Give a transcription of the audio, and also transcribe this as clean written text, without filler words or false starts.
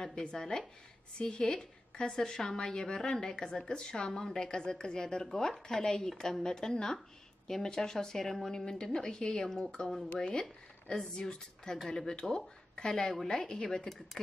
ጠረጴዛ ላይ ሲሄድ ከስር ሻማ እየበራ እንዳይቀዘቅዝ፣ ሻማው እንዳይቀዘቅዝ ያደርገዋል። ከላይ ይቀመጥና የመጨረሻው ceremony ምንድን ነው? ይሄ የሞቀውን ወይን እዚህ ውስጥ ተገልብጦ ከላዩ ላይ ይሄ በትክክል።